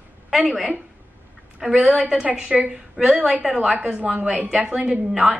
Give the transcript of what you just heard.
Anyway, I really like the texture, really like that a lot goes a long way. Definitely did not